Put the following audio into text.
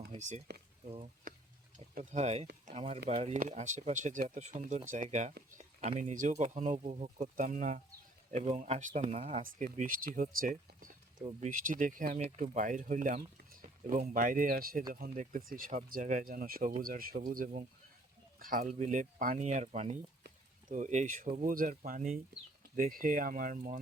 হয়েছে। তো এক কথায় আমার বাড়ির আশেপাশে যে এত সুন্দর জায়গা আমি নিজেও কখনো উপভোগ করতাম না এবং আসতাম না। আজকে বৃষ্টি হচ্ছে, তো বৃষ্টি দেখে আমি একটু বাইর হইলাম এবং বাইরে আসে যখন দেখতেছি সব জায়গায় যেন সবুজ আর সবুজ এবং খাল বিলে পানি আর পানি। তো এই সবুজ আর পানি দেখে আমার মন।